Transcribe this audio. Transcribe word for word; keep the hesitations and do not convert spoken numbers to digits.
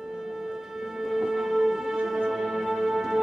(no speech)